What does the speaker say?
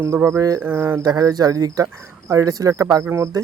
সুন্দরভাবে দেখা যায় চারিদিকটা। আর এটা ছিল একটা পার্কের মধ্যে।